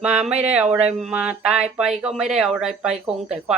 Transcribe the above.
มาไม่ได้เอาอะไรมาตายไปก็ไม่ได้เอาอะไรไปคงแต่ความ